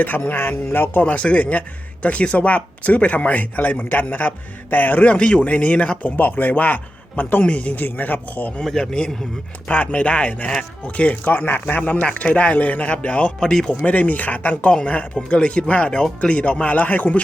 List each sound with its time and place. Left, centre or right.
0.0 s speech: left
0.3 s speech: left
1.0 s speech: left
5.1 s a man's voice: left
7.4 s speech: left
8.8 s a man's voice: left
9.7 s speech: left
11.8 s speech: left
13.4 s speech: centre
13.7 s a man's voice: left